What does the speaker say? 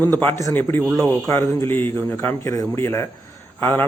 இந்த பார்ட்டிஷன் எப்படி உள்ளே உட்காருதுன்னு சொல்லி கொஞ்சம் காமிக்கிறது முடியலை. அதனால்.